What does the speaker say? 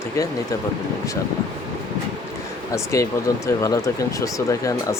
থেকে নিতে পারবেন ইনশাআল্লাহ। আজকে এই পর্যন্তই, ভালো থাকেন, সুস্থ থাকেন।